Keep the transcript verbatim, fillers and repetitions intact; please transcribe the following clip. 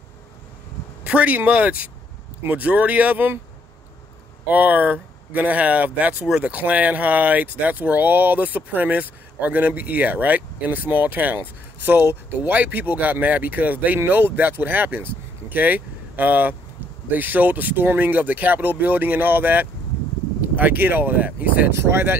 Pretty much majority of them are gonna have, that's where the Klan hides, that's where all the supremacists are gonna be at, right? In the small towns. So the white people got mad because they know that's what happens, okay? Uh, they showed the storming of the Capitol building and all that. I get all of that. He said, try that.